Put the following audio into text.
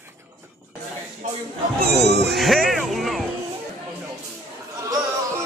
Oh, hell no!